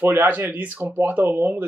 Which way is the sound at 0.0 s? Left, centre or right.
Right.